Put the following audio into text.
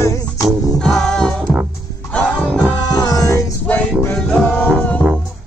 Our minds way below.